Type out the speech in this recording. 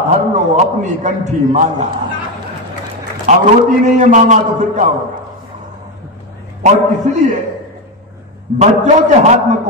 धर लो अपनी कंठी माला। अब रोटी नहीं है मामा तो फिर क्या होगा? और इसलिए बच्चों के हाथ में।